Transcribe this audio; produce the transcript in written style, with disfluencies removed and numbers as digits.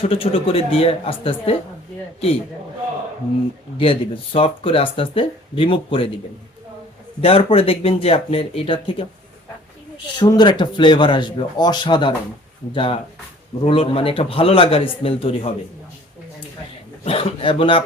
ছোট ছোট করে দিয়ে আস্তে আস্তে কি দিয়ে দিবেন, সফট করে আস্তে আস্তে রিমুভ করে দিবেন। দেওয়ার পরে দেখবেন যে আপনার এটা থেকে সুন্দর একটা ফ্লেভার আসবে, অসাধারণ, যা রোল মানে একটা ভালো লাগার স্মেল তৈরি হবে। এবং।